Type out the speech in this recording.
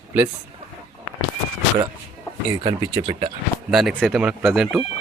Plus ఇక్కడ ఇది కనిపించే పెట్ట, దాని ఎగ్స్ అయితే మనకు ప్రజెంట్.